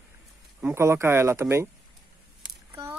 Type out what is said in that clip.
Vamos colocar ela também.